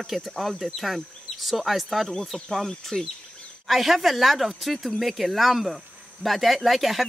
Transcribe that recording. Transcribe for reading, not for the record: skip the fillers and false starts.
Market all the time. So I start with a palm tree. I have a lot of tree to make a lumber, but I have.